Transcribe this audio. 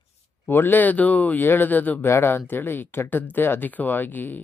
ಒಳ್ಳೆಯದು ಹೇಳದದು ಬೇಡ ಅಂತೇಳಿ ಕೆಟ್ಟದ್ದೇ ಅಧಿಕವಾಗಿ.